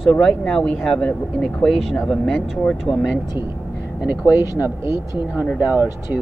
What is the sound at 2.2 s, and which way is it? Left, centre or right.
Speech, centre.